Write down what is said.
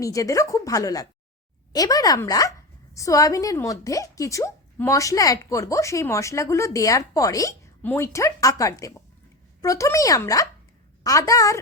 নিজেদেরও খুব ভালো লাগবে। এবার আমরা সোয়াবিনের মধ্যে কিছু মশলা অ্যাড করব। সেই মশলাগুলো দেওয়ার পরেই মুইঠার আকার দেব। প্রথমেই আমরা আদা আর